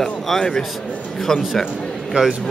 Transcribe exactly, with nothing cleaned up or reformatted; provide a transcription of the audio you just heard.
The Iris concept goes